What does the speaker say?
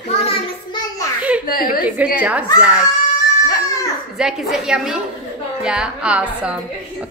Okay, good job, Zach. Zach, is it yummy? Yeah, awesome.